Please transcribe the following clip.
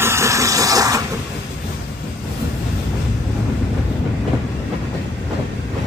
(no speech)